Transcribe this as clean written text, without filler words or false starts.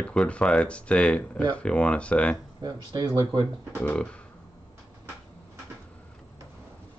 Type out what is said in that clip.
Liquefied state, if you want to say. Yeah, stays liquid. Oof.